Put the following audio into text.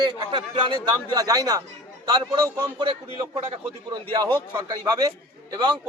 একটা প্রাণের দাম দেওয়া যায় না, তারপরেও কম করে 20 লক্ষ টাকা ক্ষতিপূরণ দেওয়া হোক সরকারিভাবে এবং।